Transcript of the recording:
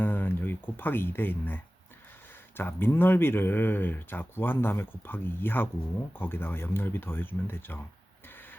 여기 곱하기 2 돼 있네. 자, 밑넓이를 자, 구한 다음에 곱하기 2하고 거기다가 옆넓이 더해주면 되죠.